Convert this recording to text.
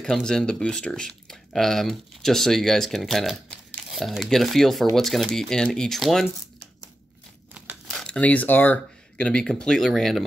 Comes in the boosters, just so you guys can kind of get a feel for what's going to be in each one. And these are going to be completely random.